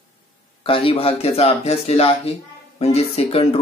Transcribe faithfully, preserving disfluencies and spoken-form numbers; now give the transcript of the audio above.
काही भाग त्याचा अभ्यासलेला आहे, म्हणजे सेकंड.